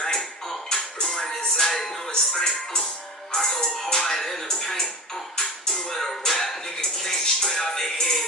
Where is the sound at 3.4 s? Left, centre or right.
Centre.